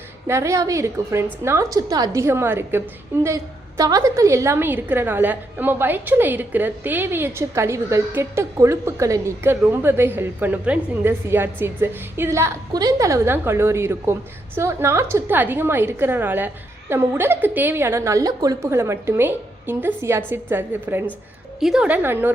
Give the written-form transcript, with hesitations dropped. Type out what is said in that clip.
நிறையாவே இருக்குது ஃப்ரெண்ட்ஸ். நார்ச்சத்து அதிகமாக இருக்குது. இந்த தாதுக்கள் எல்லாமே இருக்கிறனால நம்ம வயிற்றில் இருக்கிற தேவையற்ற கழிவுகள், கெட்ட கொழுப்புக்களை நீக்க ரொம்பவே ஹெல்ப் பண்ணும் ஃப்ரெண்ட்ஸ் இந்த சியா சீட்ஸு. இதில் குறைந்த அளவு தான் கலோரி இருக்கும். ஸோ நார்ச்சத்து அதிகமாக இருக்கிறனால நம்ம உடலுக்கு தேவையான நல்ல கொழுப்புகளை மட்டுமே இந்த சியா சீட்ஸ் தருது ஃப்ரெண்ட்ஸ். இதோட நான் இன்னொரு